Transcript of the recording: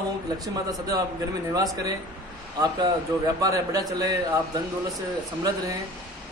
हूँ लक्ष्मी माता सदैव आपके घर में निवास करें, आपका जो व्यापार है बढ़िया चले, आप धन दौलत से समृद्ध रहें।